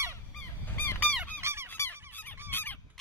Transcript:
(no speech)